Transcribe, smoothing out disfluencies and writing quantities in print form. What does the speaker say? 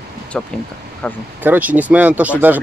Тепленько хожу. Короче, несмотря на то, что даже